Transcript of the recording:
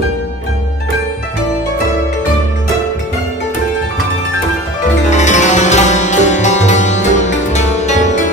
(no speech)